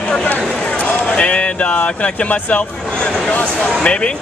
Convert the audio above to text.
And can I kill myself? Maybe.